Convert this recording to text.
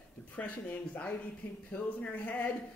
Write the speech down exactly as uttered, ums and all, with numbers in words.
Depression, anxiety, pink pills in her head.